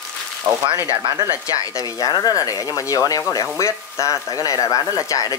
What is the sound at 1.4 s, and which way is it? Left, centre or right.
Speech, left.